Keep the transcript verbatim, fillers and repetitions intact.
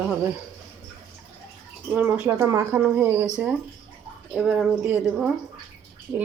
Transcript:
হবে। আমার মশলাটা মাখানো হয়ে গেছে। এবার আমি দিয়ে দেব।